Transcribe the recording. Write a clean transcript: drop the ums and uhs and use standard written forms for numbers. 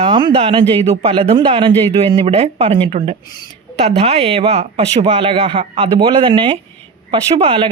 ദാനം ചെയ്തു, പലതും ദാനം ചെയ്തു എന്നിവിടെ പറഞ്ഞിട്ടുണ്ട്. തഥാ ഏവ പശുപാലകാഹ, അതുപോലെ തന്നെ പശുപാലക.